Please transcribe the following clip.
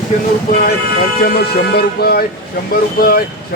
95 रुपये, 95, 100 रुपये, 100 रुपये.